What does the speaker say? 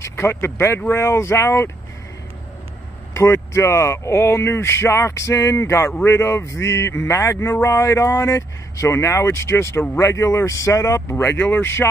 Cut the bed rails out, put all new shocks in, got rid of the MagneRide on it. So now it's just a regular setup, regular shock.